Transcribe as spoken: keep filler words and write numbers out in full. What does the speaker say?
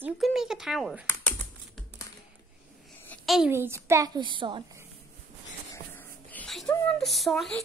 You can make a tower. Anyways, back to Sonic. I don't want the Sonic.